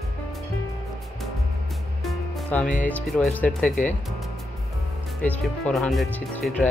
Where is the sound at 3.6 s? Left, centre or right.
Left.